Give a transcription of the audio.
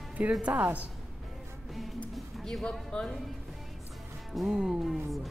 Peter Tosh. Give up on. Ooh.